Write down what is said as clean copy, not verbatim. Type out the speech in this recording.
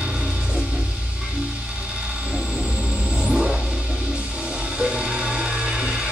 (no speech)